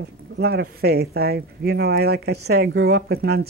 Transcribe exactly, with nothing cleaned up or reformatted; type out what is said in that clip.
A lot of faith. I, you know, I like I say, I grew up with nuns.